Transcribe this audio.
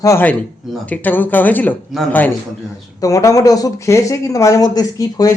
খাওয়া হয়নি? না। ঠিকঠাক ওষুধ খাওয়া হয়েছিল? না। হয়নি। কন্টিনিউ হয়েছিল। তো মোটামুটি ওষুধ খেয়েছে, কিন্তু মাঝে মধ্যে স্কিপ হয়েছে।